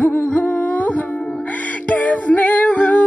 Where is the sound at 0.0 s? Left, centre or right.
Left.